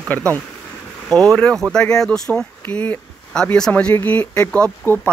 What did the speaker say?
करता हूँ। और होता क्या है दोस्तों कि आप ये समझिए कि एक कॉप को।